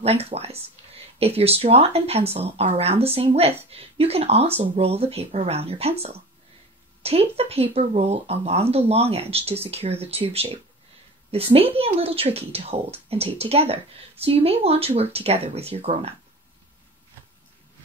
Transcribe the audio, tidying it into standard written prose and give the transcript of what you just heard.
lengthwise. If your straw and pencil are around the same width, you can also roll the paper around your pencil. Tape the paper roll along the long edge to secure the tube shape. This may be a little tricky to hold and tape together, so you may want to work together with your grown-up.